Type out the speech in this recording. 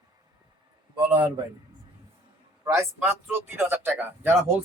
বলার বাইরে। প্রাইস মাত্র 3000 টাকা। যারা হোল।